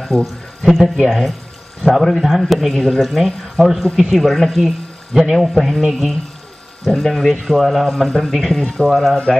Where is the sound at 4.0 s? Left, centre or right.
Centre.